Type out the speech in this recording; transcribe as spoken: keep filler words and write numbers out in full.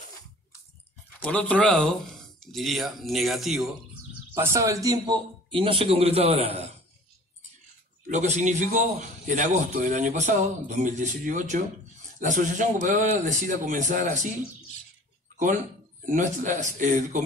Por otro lado, diría negativo, pasaba el tiempo y no se concretaba nada. Lo que significó que en agosto del año pasado, dos mil dieciocho, la Asociación Cooperadora decida comenzar así con nuestras, el